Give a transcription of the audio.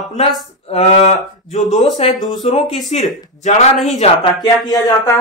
अपना जो दोष है दूसरों की सिर जड़ा नहीं जाता। क्या किया जाता?